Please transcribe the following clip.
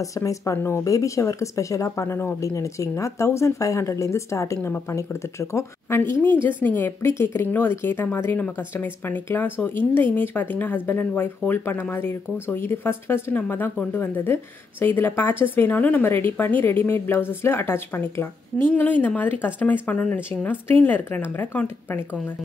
Customise பண்ணணும், baby ஷவருக்கு ஸ்பெஷலாக பண்ணணும் அப்படின்னு நினச்சிங்கன்னா 1500லேருந்து ஸ்டார்டிங் நம்ம பண்ணி கொடுத்துட்ருக்கோம். அண்ட் இமேஜஸ் நீங்கள் எப்படி கேட்குறீங்களோ அதுக்கேற்ற மாதிரி நம்ம கஸ்டமைஸ் பண்ணிக்கலாம். ஸோ இந்த இமேஜ் பார்த்தீங்கன்னா husband and wife hold பண்ண மாதிரி இருக்கும். ஸோ இது ஃபஸ்ட்டு நம்ம தான் கொண்டு வந்தது. ஸோ இதில் பேச்சஸ் வேணாலும் நம்ம ரெடி பண்ணி ரெடிமேட் ப்ளவுசஸில் அட்டாச் பண்ணிக்கலாம். நீங்களும் இந்த மாதிரி கஸ்டமைஸ் பண்ணணும்னு நினச்சிங்கன்னா ஸ்க்ரீனில் இருக்கிற நம்பரை காண்டாக்ட் பண்ணிக்கோங்க.